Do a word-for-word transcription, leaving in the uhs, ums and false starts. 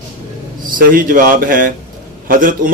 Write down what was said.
सही जवाब है हज़रत।